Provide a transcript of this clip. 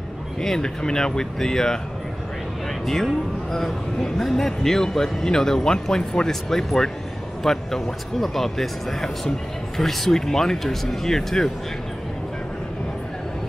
And they're coming out with the new, well, not new, but you know, the 1.4 DisplayPort. But what's cool about this is they have some pretty sweet monitors in here too.